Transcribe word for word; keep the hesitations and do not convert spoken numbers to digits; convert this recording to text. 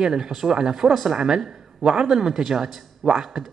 للحصول على فرص العمل وعرض المنتجات وعقد.